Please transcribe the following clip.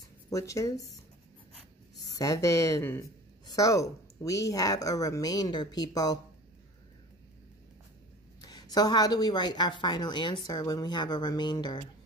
which is 7. So we have a remainder, people. So how do we write our final answer when we have a remainder?